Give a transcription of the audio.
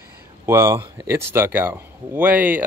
Well, it stuck out way